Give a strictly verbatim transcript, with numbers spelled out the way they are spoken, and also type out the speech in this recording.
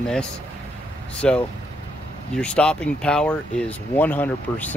This. So your stopping power is one hundred percent.